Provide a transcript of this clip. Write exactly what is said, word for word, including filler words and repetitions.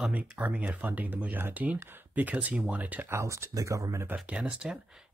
arming, arming and funding the Mujahideen because he wanted to oust the government of Afghanistan.